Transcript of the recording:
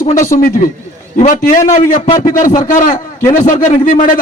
ಸುಮ್ಮಿದ್ವಿ. ಇವತ್ತು ಏನ್ ನಾವೀಗ FRP ದರ ಸರ್ಕಾರ, ಕೇಂದ್ರ ಸರ್ಕಾರ ನಿಗದಿ ಮಾಡ್ಯದ.